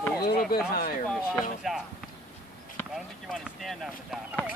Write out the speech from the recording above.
A little bit higher, Michelle. I don't think you want to stand on the dot.